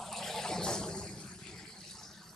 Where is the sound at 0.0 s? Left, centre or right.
Centre.